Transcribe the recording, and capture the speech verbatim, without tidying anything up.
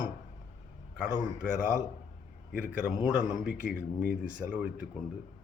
கடவுள் பேரால் இருக்கிற மூட நம்பிக்கைகள் மீது செலவழித்து கொண்டு.